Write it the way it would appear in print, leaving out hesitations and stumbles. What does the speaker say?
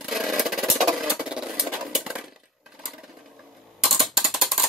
(no speech)